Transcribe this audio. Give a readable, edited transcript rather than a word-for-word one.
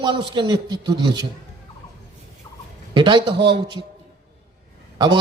মানুষকে নেতৃত্ব দিয়েছেন, এটাই তো হওয়া উচিত। এবং